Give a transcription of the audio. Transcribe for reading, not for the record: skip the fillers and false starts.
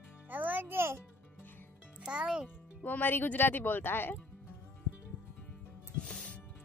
वो हमारी गुजराती बोलता है।